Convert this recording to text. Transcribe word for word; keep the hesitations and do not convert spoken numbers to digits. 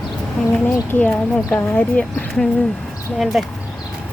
അങ്ങനെയൊക്കെയാണ് കാര്യം. വേണ്ടേ.